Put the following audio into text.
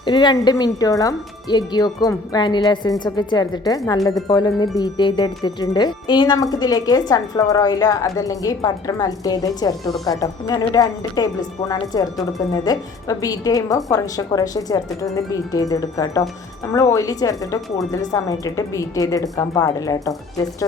ഒരു 2 മിനിറ്റോളം egg യോക്കും vanilla എസൻസൊക്കെ ചേർത്തിട്ട് നല്ലതുപോലെ ഒന്ന് ബീറ്റ് ചെയ്തെടുത്തിട്ടുണ്ട്. ഇനി നമുക്കിതിലേക്ക് സൺഫ്ലവർ ഓയിലോ അതല്ലെങ്കിൽ ബട്ടർ മെൽറ്റ് ചെയ്ത് ചേർത്ത് കൊടുക്കാം കേട്ടോ. ഞാനൊരു 2 ടേബിൾ സ്പൂണാണ് ചേർത്ത് കൊടുക്കുന്നത്. അപ്പോൾ ബീറ്റ് ചെയ്യുമ്പോൾ കുറേശ്ശെ കുറേശ്ശെ ചേർത്തിട്ട് ഒന്ന് ബീറ്റ് ചെയ്തെടുക്കാം കേട്ടോ. നമ്മൾ ഓയിൽ ചേർത്തിട്ട് കൂടുതൽ സമയത്തിട്ട് ബീറ്റ് ചെയ്തെടുക്കാൻ പാടില്ല കേട്ടോ. ജസ്റ്റ്.